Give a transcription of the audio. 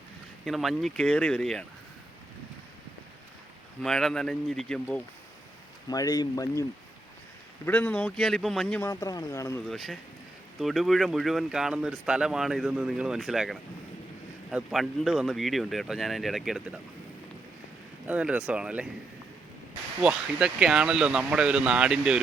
ഇങ്ങനെ മഞ്ഞ് കയറി വരികയാണ്. മഴ നനഞ്ഞിരിക്കുമ്പോൾ മഴയും മഞ്ഞും. ഇവിടെ നിന്ന് നോക്കിയാൽ ഇപ്പം മഞ്ഞ് മാത്രമാണ് കാണുന്നത്. പക്ഷേ തൊടുപുഴ മുഴുവൻ കാണുന്നൊരു സ്ഥലമാണ് ഇതെന്ന് നിങ്ങൾ മനസ്സിലാക്കണം. അത് പണ്ട് വന്ന വീഡിയോ ഉണ്ട് കേട്ടോ, ഞാൻ അതിന്റെ ഇടയ്ക്ക് എടുത്തിടാം. അത് നല്ല രസമാണല്ലേ. വാ, ഇതൊക്കെയാണല്ലോ നമ്മുടെ ഒരു നാടിന്റെ ഒരു